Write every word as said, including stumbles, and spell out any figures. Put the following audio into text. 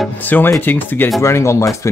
So many things to get it running on my